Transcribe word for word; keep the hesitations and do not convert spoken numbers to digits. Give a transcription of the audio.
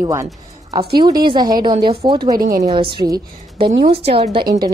A few days ahead on their fourth wedding anniversary, the news stirred the internet.